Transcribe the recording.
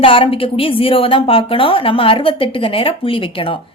ஆரம்பிக்கக்கூடிய 0வை தான் பார்க்கணும். நம்ம 68க்கு நேரம் புள்ளி வைக்கணும்.